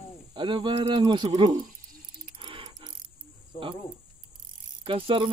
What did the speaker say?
Ada barang Mas Bro. Kasar.